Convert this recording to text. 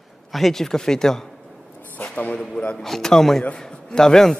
A retífica feita, ó. Só o tamanho do buraco de tamanho. Tá vendo?